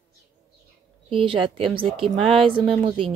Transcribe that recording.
E já temos aqui mais uma mudinha.